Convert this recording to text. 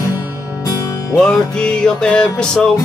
Worthy of every song.